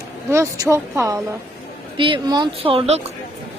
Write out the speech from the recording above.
Burası çok pahalı. Bir mont sorduk.